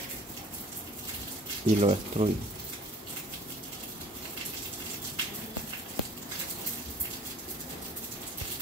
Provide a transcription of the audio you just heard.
Y lo destruyo.